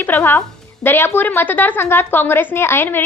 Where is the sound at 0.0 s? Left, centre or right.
Left.